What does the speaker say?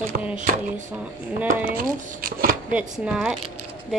I'm going to show you something else that's not.